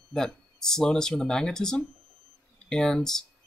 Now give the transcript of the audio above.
that slowness from the magnetism. And